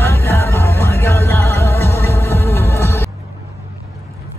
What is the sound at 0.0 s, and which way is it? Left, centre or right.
Music, centre.